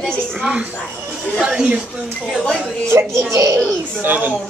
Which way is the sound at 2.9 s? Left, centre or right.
Right.